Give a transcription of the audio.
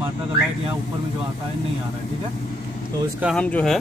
Inverter का light यहाँ ऊपर में जो आता है नहीं आ रहा है, ठीक है। तो इसका हम जो है।